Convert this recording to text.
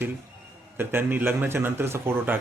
तर त्यांनी लग्नाच्या नंतरचा फोटो टाकला.